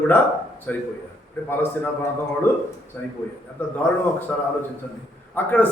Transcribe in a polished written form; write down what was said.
కూడా చనిపోయారు. అంటే పాలస్తీనా ప్రాంతం వాళ్ళు చనిపోయారు. ఎంత దారుణం ఒకసారి ఆలోచించండి. అక్కడ.